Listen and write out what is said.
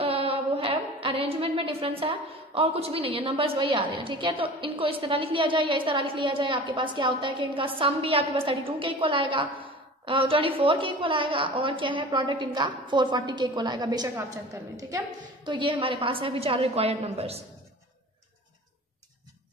वो है अरेंजमेंट में डिफरेंस है और कुछ भी नहीं है, नंबर्स वही आ रहे हैं, ठीक है। तो इनको इस तरह लिख लिया जाए या इस तरह लिख लिया जाए, आपके पास क्या होता है कि इनका सम भी आपके पास 32 के इक्वल आएगा, 24 के इक्वल आएगा और क्या है प्रोडक्ट इनका 440 के इक्वल आएगा, बेशक आप चेक कर लें, ठीक है। तो ये हमारे पास है which are required numbers.